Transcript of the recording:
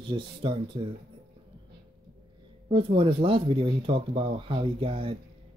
Just starting to. First one, his last video, he talked about how he got.